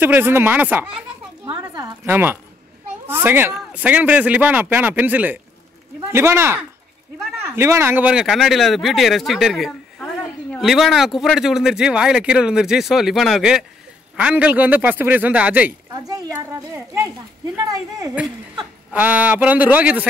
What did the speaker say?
Price வந்து மானசா. ஆமாம். Second prize லிபானா, பேனா பென்சிலு. லிபானா லிபானா அங்கே பாருங்க, கண்ணாடியில் அது பியூட்டியை ரசிச்சுக்கிட்டே இருக்கு. லிபானா குப்புரடிச்சு விழுந்துருச்சு, வாயில கீரை விழுந்துருச்சு. ஸோ லிபானாவுக்கு. ஆண்களுக்கு வந்து ஃபர்ஸ்ட் பிரைஸ் வந்து அஜய். அஜய் யாராது? என்னடா இது? அப்புறம் வந்து ரோஹித்.